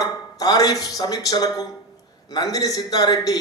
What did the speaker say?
Tariff సమీక్షలకు, Nandini Siddha Reddy.